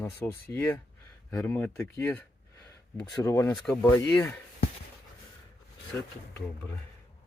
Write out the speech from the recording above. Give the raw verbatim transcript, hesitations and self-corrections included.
Насос є, герметик є, буксирувальна скоба є. Все тут добре.